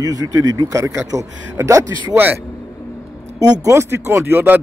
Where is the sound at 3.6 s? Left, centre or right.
Right.